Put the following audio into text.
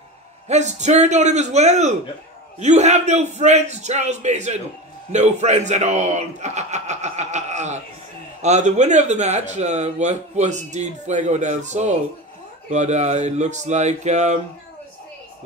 Has turned on him as well. Yep. You have no friends, Charles Mason. Nope. No friends at all. The winner of the match was indeed Fuego del Sol, but it looks like.